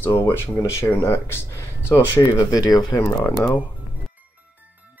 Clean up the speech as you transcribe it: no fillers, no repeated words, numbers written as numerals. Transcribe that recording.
Store, which I'm going to show next. So I'll show you the video of him right now.